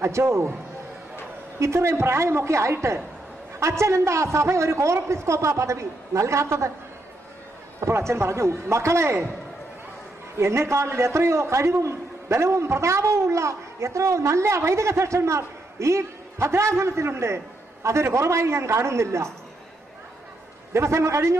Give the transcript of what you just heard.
അച്ഛോ, ഇത്രയും പ്രായമൊക്കെ ആയിട്ട് അച്ഛൻ എന്താ സഭ ഒരു കോറെപ്പിസ്കോപ്പ പദവി നൽകാത്തത്? അപ്പോൾ അച്ഛൻ പറഞ്ഞു, മക്കളെ, എന്നെക്കാളിൽ എത്രയോ കഴിവും ബലവും പ്രതാപവുമുള്ള എത്രയോ നല്ല വൈദിക ശ്രേഷ്ഠന്മാർ ഈ ഭദ്രാസനത്തിലുണ്ട്. അതൊരു കുറവായി ഞാൻ കാണുന്നില്ല. ദിവസങ്ങൾ കഴിഞ്ഞു.